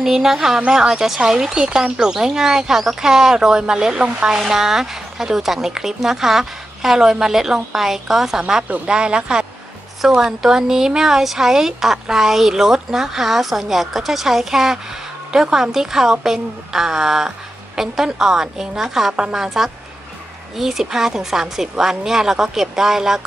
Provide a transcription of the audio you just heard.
นี้นะคะแม่ออยจะใช้วิธีการปลูกง่ายๆค่ะก็แค่โรยเมล็ดลงไปนะถ้าดูจากในคลิปนะคะแค่โรยเมล็ดลงไปก็สามารถปลูกได้แล้วค่ะ ส่วนตัวนี้แม่ออยใช้อะไรรดนะคะส่วนใหญ่ก็จะใช้แค่ ด้วยความที่เขาเป็นต้นอ่อนเองนะคะประมาณสัก 25-30 วันเนี่ยเราก็เก็บได้แล้ว